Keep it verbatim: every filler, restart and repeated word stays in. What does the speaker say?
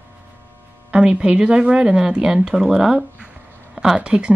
how many pages I've read, and then at the end total it up. Uh, it takes